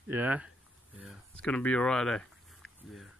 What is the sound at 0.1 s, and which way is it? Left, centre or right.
Speech, centre.